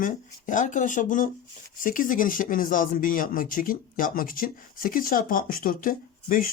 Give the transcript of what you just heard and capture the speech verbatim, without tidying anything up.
E arkadaşlar bunu sekiz ile genişletmeniz lazım bin yapmak için, yapmak için. sekiz çarpı altmış dörtte beş.